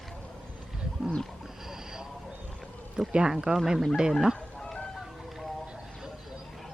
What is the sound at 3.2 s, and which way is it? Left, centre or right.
Speech, right.